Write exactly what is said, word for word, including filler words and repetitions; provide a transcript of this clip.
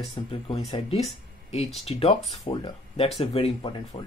Simply go inside this htdocs folder. That's a very important folder.